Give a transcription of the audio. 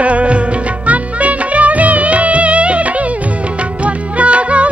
அன்பென்ற வீட்டில் ஒன்றாக.